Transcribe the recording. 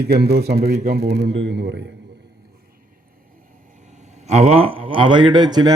എന്തോ സംഭവിക്കാൻ പോകുന്നുണ്ട് എന്ന് പറയും. അവയുടെ ചില